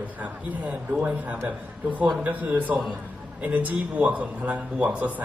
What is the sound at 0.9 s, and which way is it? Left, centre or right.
A man's voice, centre.